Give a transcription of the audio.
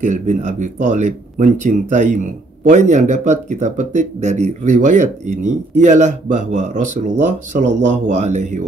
Aqil bin Abi Thalib mencintaimu. Poin yang dapat kita petik dari riwayat ini ialah bahwa Rasulullah Shallallahu Alaihi